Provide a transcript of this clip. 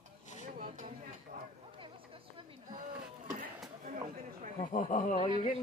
You're welcome. Okay, let's go swimming. Oh, you're getting.